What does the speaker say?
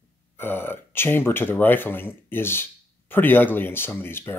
chamber to the rifling is pretty ugly in some of these barrels.